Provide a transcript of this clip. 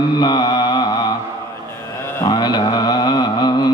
আলা।